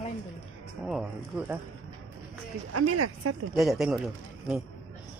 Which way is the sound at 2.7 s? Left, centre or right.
Right.